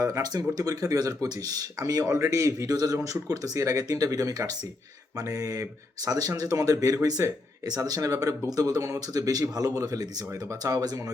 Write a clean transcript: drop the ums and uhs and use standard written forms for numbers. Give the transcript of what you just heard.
Nursing ভর্তি পরীক্ষা 2025। আমি অলরেডি এই ভিডিওটা যখন শ্যুট করতেছি, এর আগে তিনটা ভিডিও আমি কাটছি। মানে সাজেশন যে তোমাদের বের হয়েছে, এই সাজেশনের ব্যাপারে বলতে বলতে মনে হচ্ছে যে বেশি ভালো বলে ফেলে দিছে হয়তো, বা চাওয়াবাজি মনে।